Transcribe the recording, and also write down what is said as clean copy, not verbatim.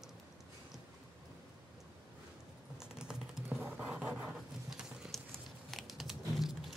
(no speech)